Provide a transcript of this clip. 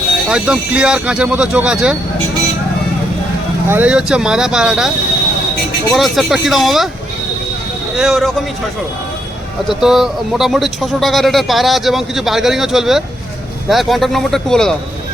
একদম ক্লিয়ার কাঁচের মতো চোখ আছে। আর এই হচ্ছে মাদা পায়রাটা। ওভারঅল সেটটা কী দাম হবে? এ ওরকমই 600। আচ্ছা, তো মোটামুটি 600 টাকা রেটের পায়রা আছে এবং কিছু বার্গেনিংও চলবে। দাদা, কন্ট্যাক্ট নম্বরটা একটু বলে দাও।